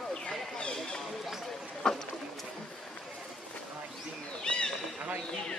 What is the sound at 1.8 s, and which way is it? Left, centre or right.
Boat, centre.